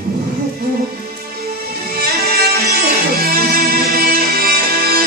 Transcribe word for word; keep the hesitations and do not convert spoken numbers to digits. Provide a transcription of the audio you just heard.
(no speech)